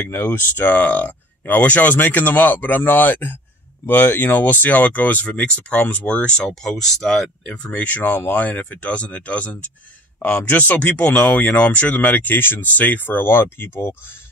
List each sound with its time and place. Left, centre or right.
0.1 s speech: left